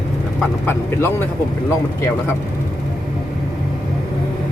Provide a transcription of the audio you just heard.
ปั่นปั่นเป็นร่องนะครับผมเป็นร่องมันแก้วนะครับ